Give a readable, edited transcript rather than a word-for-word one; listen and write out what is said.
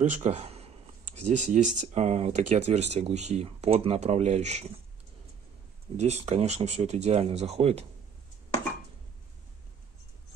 Крышка. Здесь есть вот такие отверстия глухие, под направляющие. Здесь, конечно, все это идеально заходит.